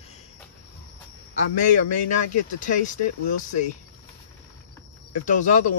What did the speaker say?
I may or may not get to taste it. We'll see. If those other